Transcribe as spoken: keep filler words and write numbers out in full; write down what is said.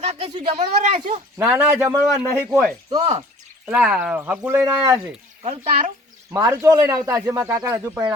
કાકા શું જમણવાર રાખ્યો? ના ના, જમણવાર નહીં કોઈ. તો? પેલા હગુ લઈને આયા છે. કયું તારું? મારું ચો લઈને આવતા છે? મારા કાકા હજુ.